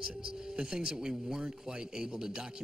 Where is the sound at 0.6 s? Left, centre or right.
Right.